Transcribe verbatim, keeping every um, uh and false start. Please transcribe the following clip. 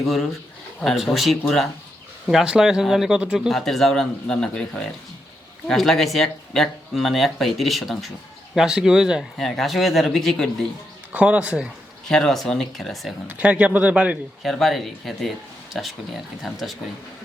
গরুর আর ভুসি কুড়া। ঘাস লাগাইছেন জানি কতটুকু? ভাতের জাউ রান্না করে খাওয়াই আর কি। ঘাস লাগাইছি এক এক মানে এক পাই তিরিশ শতাংশ। ঘাসে কি হয়ে যায়? হ্যাঁ, ঘাস হয়ে যায়, আরো বিক্রি করে দিই। খড় আছে? খেরও আছে, অনেক খের আছে এখন। খের কি আপনাদের বাড়িরই? খের বাড়িরই, খেতে চাষ করি আর কি, ধান চাষ করি।